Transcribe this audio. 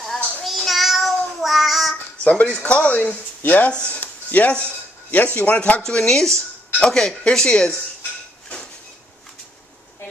Somebody's calling. Yes? Yes? Yes, you want to talk to Anise? Okay, here she is.